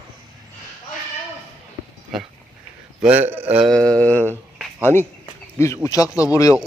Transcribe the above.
Heh. Ve hani biz uçakla buraya.